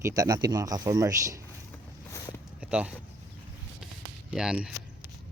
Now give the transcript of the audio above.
Kita natin, mga ka-farmers. Ito. Yan.